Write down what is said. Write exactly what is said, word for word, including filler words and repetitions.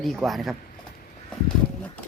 ดีกว่านะครับ